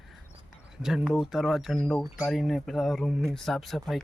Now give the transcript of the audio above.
ઝંડો ઉતારવા. ઝંડો ઉતારીને પેલા રૂમની સાફ સફાઈ.